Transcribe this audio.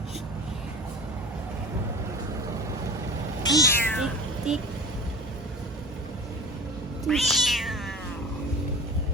จิกจิก จิก